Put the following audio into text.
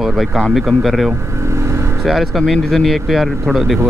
और भाई काम भी कम कर रहे हो। तो यार इसका मेन रीज़न ये है, एक तो यार थोड़ा देखो।